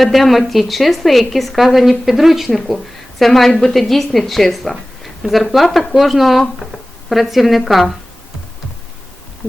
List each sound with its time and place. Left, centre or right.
0.0 s a woman's voice: centre
3.5 s a woman's voice: centre
3.8 s a woman's voice: centre